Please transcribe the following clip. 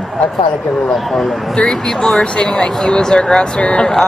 I kind of give her my phone number. 3 people were stating that he was their aggressor.